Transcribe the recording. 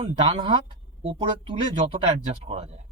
ডান হাত উপরে তুলে যতটা অ্যাডজাস্ট করা যায়।